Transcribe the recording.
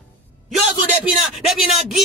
Yo di w depi nan.